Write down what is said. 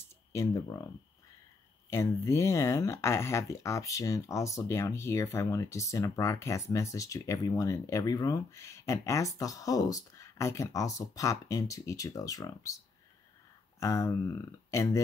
In the room. And then I have the option also down here if I wanted to send a broadcast message to everyone in every room. And as the host, I can also pop into each of those rooms. And then